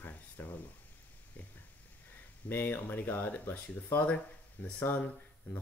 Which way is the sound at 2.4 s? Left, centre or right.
Left.